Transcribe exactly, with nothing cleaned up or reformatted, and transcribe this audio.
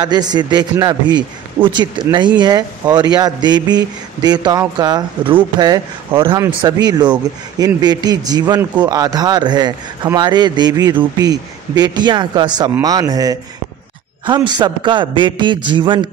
से देखना भी उचित नहीं है और यह देवी देवताओं का रूप है और हम सभी लोग इन बेटी जीवन को आधार है, हमारे देवी रूपी बेटियां का सम्मान है। हम सबका बेटी जीवन।